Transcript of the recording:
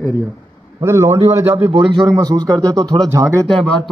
Area. मतलब laundry वाले जब भी बोरिंग शोरिंग महसूस करते हैं तो थोड़ा झांक लेते हैं बाहर।